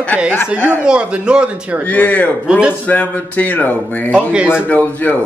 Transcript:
Okay, so you're more of the Northern Territory. Yeah, Bruno Sammartino, man. Okay, he wasn't no joke.